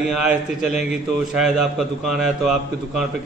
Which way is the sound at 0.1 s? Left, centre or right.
Centre.